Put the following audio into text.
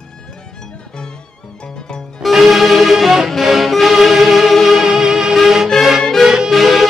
(no speech)